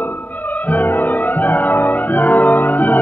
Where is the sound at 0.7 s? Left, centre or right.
Left.